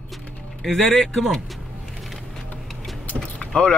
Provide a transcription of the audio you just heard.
Is that it? Come on. Hold